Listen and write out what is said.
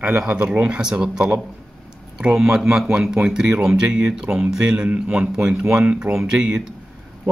على هذا ال ROM حسب الطلب. ROM ماد ماك 1.3 ROM جيد، ROM فيلن 1.1 ROM جيد.